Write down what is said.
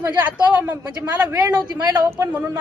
म्हणजे आता म्हणजे मला वेळ नव्हती महिला ओपन म्हणून.